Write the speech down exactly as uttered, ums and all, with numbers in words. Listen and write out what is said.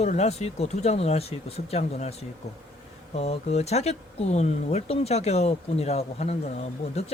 날 수 있고 두 장도 날 수 있고 석 장도 날 수 있고, 어, 그 자격군, 월동 자격군이라고 하는 거는 뭐 넉.